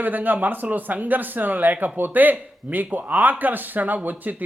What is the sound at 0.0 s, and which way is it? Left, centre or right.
Speech, right.